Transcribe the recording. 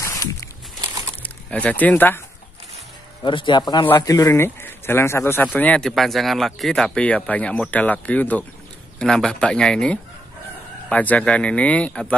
Nah, jadi entah harus diapakan lagi lur ini. Jalan satu-satunya dipanjangkan lagi, tapi ya banyak modal lagi untuk menambah baknya ini. Panjangkan ini atau.